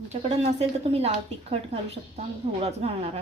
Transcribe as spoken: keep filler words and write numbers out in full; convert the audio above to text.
तुमच्याकडे नसेल तर तुम्ही लाल तिखट घालू शकता, मी थोडाच घालणार आहे.